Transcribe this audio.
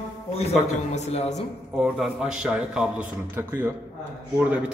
O yüzden olması lazım. Oradan aşağıya kablosunu takıyor. Aynen. Burada bir